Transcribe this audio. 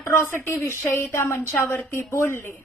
Atrocity विषयी त्या मंचावरती बोलले.